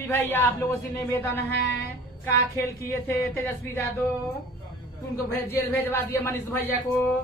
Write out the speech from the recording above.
भैया आप लोगों से निवेदन है, का खेल किए थे तेजस्वी यादव, उनको जेल भेजवा दिया मनीष भैया को।